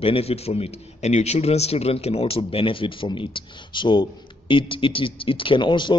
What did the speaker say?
Benefit from it, and your children's children can also benefit from it. So it can also.